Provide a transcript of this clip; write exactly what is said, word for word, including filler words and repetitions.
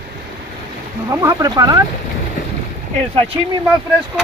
Nos vamos a preparar el sashimi más fresco.